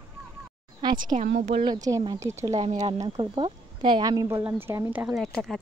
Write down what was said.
আজকে আম্মু বলল যে মাটির চুলায় আমি রান্না করব, তাই আমি বললাম যে আমি তাহলে একটা কাজ।